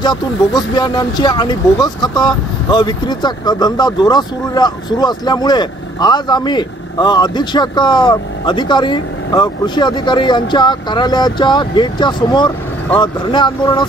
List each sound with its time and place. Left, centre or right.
0.6 s speech: centre